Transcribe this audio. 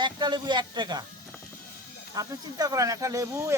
একটা লেবু 1 টাকা। আপনি চিন্তা করেন, একটা লেবু।